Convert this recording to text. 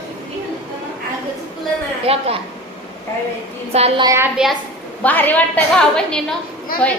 अगं चुकलं ना. हो का? काय माहिती. चाललाय अभ्यास. भारी वाटतंय भाऊ बहिणीनं. होय.